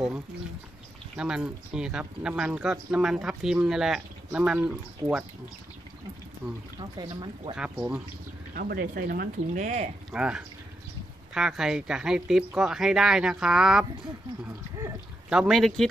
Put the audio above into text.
ผม น้ำมันนี่ครับ น้ำมันก็น้ำมันทับทิมนี่แหละ น้ำมันกวด เอาใส่น้ำมันกวด ครับผม เอาบ่ได้ใส่น้ำมันถุงเด้ ถ้าใครจะให้ทิปก็ให้ได้นะครับ เราไม่ได้คิด